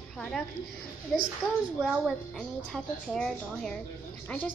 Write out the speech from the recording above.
Product. This goes well with any type of hair, doll hair. I just